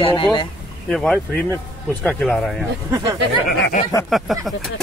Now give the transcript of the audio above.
ये भाई फ्री में पुचका खिला रहा है यहाँ।